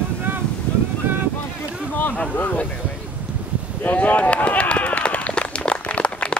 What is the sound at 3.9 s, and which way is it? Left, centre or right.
Run, left.